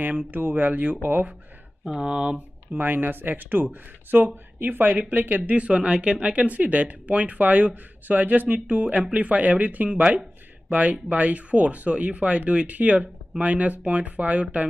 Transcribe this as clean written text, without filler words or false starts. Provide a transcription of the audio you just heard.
M2 value of minus x2. So if I replicate this one, I can see that 0.5. So I just need to amplify everything by 4. So if I do it here, minus 0.5 times